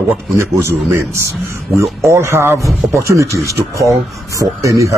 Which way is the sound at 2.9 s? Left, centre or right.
Right.